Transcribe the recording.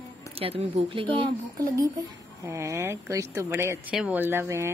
क्या तुम्हें भूख लगी है? भूख लगी है। कुछ तो बड़े अच्छे बोलदा पे।